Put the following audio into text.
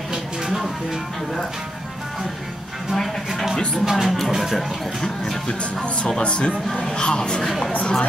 This? Oh, that's it. Okay. And put soba soup half.